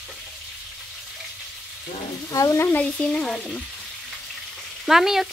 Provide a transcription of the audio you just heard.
Algunas medicinas voy a tomar. Mami, yo.